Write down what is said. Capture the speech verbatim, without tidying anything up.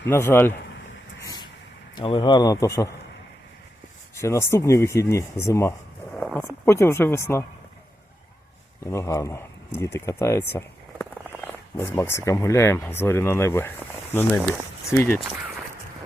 На жаль. Але гарно то, що ще наступні вихідні зима, а потім вже весна. І ну гарно. Діти катаються. Ми з Максиком гуляємо, зорі на небі, на небі світять.